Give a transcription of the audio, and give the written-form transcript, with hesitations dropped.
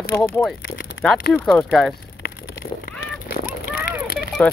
That's the whole point. Not too close, guys. So I